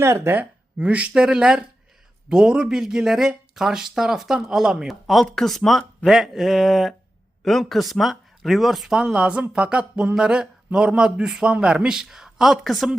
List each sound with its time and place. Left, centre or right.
0.0 s speech: right
0.3 s speech: right; by 9.0 s centre
9.0 s speech: centre